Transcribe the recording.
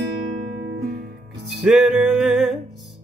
Consider this.